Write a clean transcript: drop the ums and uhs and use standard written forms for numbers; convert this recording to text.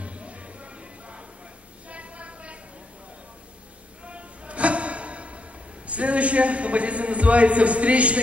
Следующая композиция называется «Встречный».